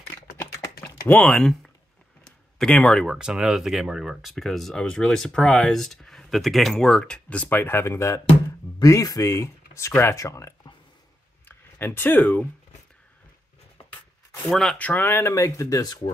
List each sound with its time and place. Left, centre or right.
1.0 s speech: left
1.3 s speech: centre
3.1 s speech: centre
7.4 s speech: left
8.8 s speech: left
11.4 s speech: left
14.5 s speech: centre
14.8 s speech: left
15.3 s speech: left